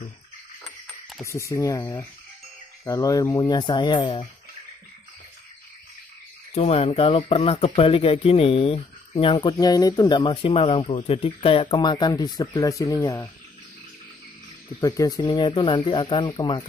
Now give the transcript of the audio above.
Posisinya ya. Kalau ilmunya saya ya. Cuman kalau pernah kebalik kayak gini, nyangkutnya ini tuh tidak maksimal Kang Bro. Jadi kayak kemakan di sebelah sininya. Di bagian sininya itu nanti akan kemakan.